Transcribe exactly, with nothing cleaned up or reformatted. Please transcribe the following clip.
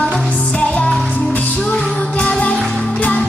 Я держу тебе.